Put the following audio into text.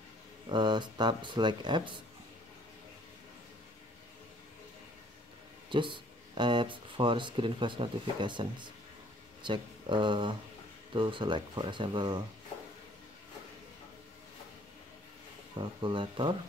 Stop select apps. Choose apps for screen flash notifications. Check to select, for example, calculator.